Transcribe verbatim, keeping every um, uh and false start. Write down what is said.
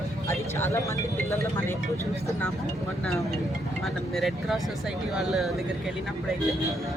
అది చాలా మంది పిల్లల్లో మనం ఎక్కువ చూస్తున్నాము. మొన్న మనం red cross society వాళ్ళ దగ్గరికి వెళ్ళినప్పుడైతే.